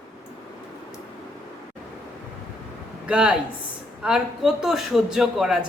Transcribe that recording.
Guys, আর কত সহ্য করা।